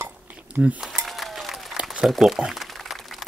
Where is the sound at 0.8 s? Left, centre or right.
Centre.